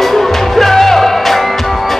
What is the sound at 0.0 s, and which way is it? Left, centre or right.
Music, centre.